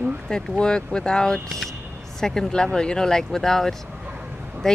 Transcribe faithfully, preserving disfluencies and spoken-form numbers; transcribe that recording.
That work without second level, you know, like without, they.